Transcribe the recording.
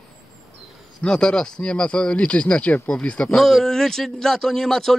No teraz nie ma co liczyć na ciepło w listopadzie. No liczyć na to nie ma co.